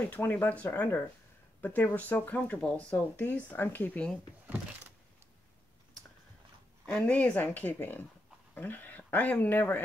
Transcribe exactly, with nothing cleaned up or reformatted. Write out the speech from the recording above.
twenty bucks or under, but they were so comfortable. So these I'm keeping, and these I'm keeping. I have never